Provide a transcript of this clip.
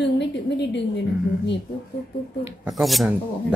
ดึงไม่ดึงไม่ได้ดึงเลยนะหนูหนีบปุ๊บปุ๊บปุ๊บปุ๊บ 아까보단 เขาบอกให้